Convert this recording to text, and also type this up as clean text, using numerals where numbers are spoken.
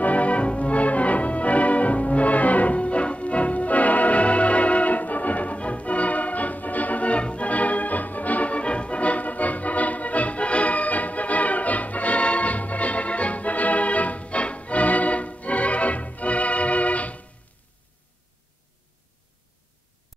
(no speech)